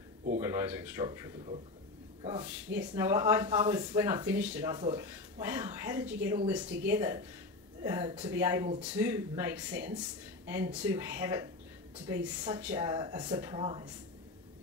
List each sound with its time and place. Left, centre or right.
0.4 s speech: centre
4.7 s speech: centre